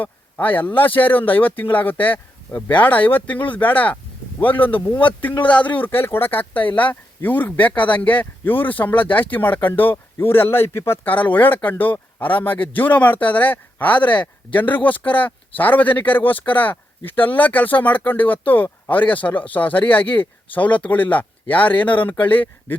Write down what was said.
ಎಲ್ಲ ಸೇರಿ ಒಂದು 50 ತಿಂಗಳಾಗುತ್ತೆ. ಬೇಡ, 50 ತಿಂಗಳದ್ದು ಬೇಡ, ಹೋಗ್ಲಿ ಒಂದು 30 ತಿಂಗಳದಾದರೂ ಇವ್ರ ಕೈಲಿ ಕೊಡೋಕ್ಕಾಗ್ತಾ ಇಲ್ಲ. ಇವ್ರಿಗೆ ಬೇಕಾದಂಗೆ ಇವ್ರ ಸಂಬಳ ಜಾಸ್ತಿ ಮಾಡ್ಕೊಂಡು ಇವರೆಲ್ಲ ಇಪ್ಪಿಪ್ಪತ್ತು ಕಾರಲ್ಲಿ ಓಡಾಡ್ಕೊಂಡು ಆರಾಮಾಗಿ ಜೀವನ ಮಾಡ್ತಾಯಿದ್ದಾರೆ. ಆದರೆ ಜನರಿಗೋಸ್ಕರ, ಸಾರ್ವಜನಿಕರಿಗೋಸ್ಕರ ಇಷ್ಟೆಲ್ಲ ಕೆಲಸ ಮಾಡ್ಕೊಂಡು ಇವತ್ತು ಅವರಿಗೆ ಸರಿಯಾಗಿ ಸವಲತ್ತುಗಳಿಲ್ಲ. ಯಾರು ಏನಾರು ಅಂದ್ಕೊಳ್ಳಿ.